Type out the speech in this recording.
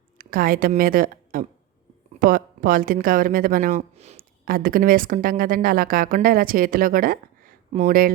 కాగితం మీద polythene cover మీద మనం అద్దుకుని వేసుకుంటాం కదండి, అలా కాకుండా ఇలా చేతిలో కూడా మూడేళ్ళు.